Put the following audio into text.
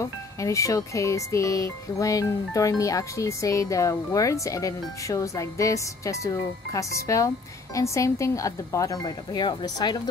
And it showcases the when Doremy actually say the words, and then it shows like this just to cast a spell. And same thing at the bottom right over here, over the side of the